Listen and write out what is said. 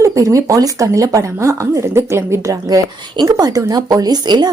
பேருமே போலீஸ் கண்ணுல படாம அங்க இருந்து கிளம்பிடுறாங்க. இங்க பார்த்தோம்னா போலீஸ் எல்லா